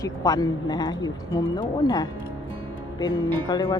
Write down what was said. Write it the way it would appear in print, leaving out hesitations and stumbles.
ที่ควันนะคะอยู่มุมโน้นค่ะ เป็นเขาเรียกว่า